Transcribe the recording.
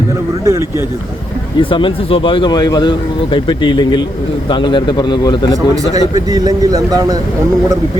ഇങ്ങനെ ഉരുണ്ട് കളിക്കുക ചെയ്തത്. ഈ സമൻസ് സ്വാഭാവികമായും അത് കൈപ്പറ്റിയില്ലെങ്കിൽ താങ്കൾ നേരത്തെ പറഞ്ഞതുപോലെ തന്നെ പോലീസ് കൈപ്പറ്റിയില്ലെങ്കിൽ എന്താണ്? ഒന്നും കൂടെ റിപ്പീറ്റ്.